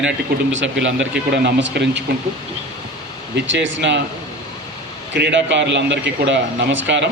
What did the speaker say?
Minority కుటుంబ సభ్యులందరికీ కూడా నమస్కరించుకుంటూ విచ్చేసిన క్రీడాకారులందరికీ కూడా నమస్కారం.